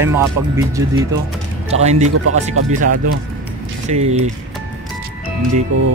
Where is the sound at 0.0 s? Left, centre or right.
Centre.